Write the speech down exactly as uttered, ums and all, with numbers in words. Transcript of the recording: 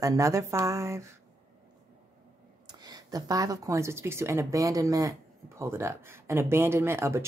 Another five. The Five of Coins, which speaks to an abandonment. Pulled it up. An abandonment, a betrayal.